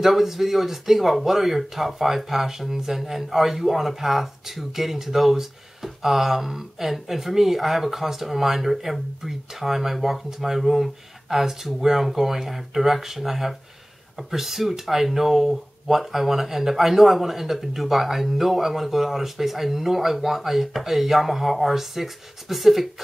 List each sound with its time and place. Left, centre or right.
0.0 s speech: centre